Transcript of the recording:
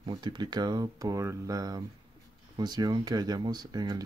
multiplicado por la función que hallamos en el